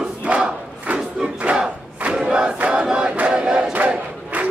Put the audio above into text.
Sustukça sıra sana gelecek.